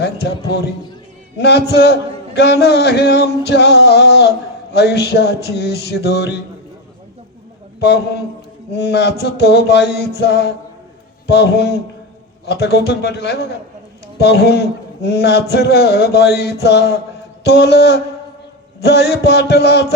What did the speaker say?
त्यांच्या पोरी नाच गाणं आहे आमच्या आयुष्याची शिदोरी. पाहून नाचतो बाईचा, पाहून आता गौतम पाटील आहे बघा, पाहून नाचर बाईचा तोल जाई पाटलाचा.